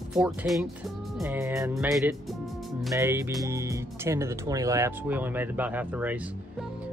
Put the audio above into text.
14th and made it maybe 10 to the 20 laps. We only made it about half the race.